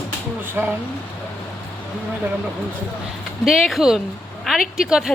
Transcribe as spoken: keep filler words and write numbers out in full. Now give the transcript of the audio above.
গুলশান, বিভিন্ন জায়গায় আমরা হোলসেল। দেখুন, আরেকটি কথা।